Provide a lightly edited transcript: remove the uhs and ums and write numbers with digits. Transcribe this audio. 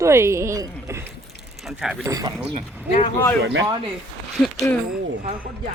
ด้วย มันฉายไปดูฝั่งนู้นหน่อย เนี่ยพ่อ สวยไหม ดูคอดิ โอ้ คอโคตรใหญ่